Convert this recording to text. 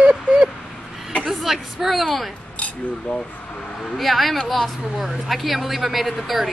This is like spur of the moment. You're lost for words. Yeah, I am at loss for words. I can't believe I made it to 30.